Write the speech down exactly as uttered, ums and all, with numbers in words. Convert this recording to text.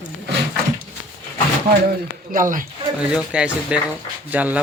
জানলায়। ওই যে ক্যাশের দেখো জানলা।